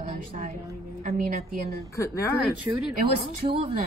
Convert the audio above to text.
Other side. I mean, at the end of Cause there are They chewed it. It was two of them.